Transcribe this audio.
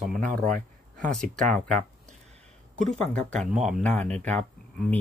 2559 ครับ คุณผู้ฟังครับการมอบอำนาจนะครับมี